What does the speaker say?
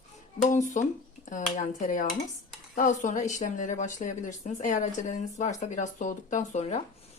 Donsun yani tereyağımız. Daha sonra işlemlere başlayabilirsiniz. Eğer aceleniz varsa biraz soğuduktan sonra.